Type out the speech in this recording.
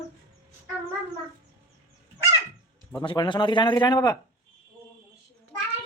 বদমাশি করে না শোনা, ওদিকে যায় না, ওদিকে যায় না বাবা।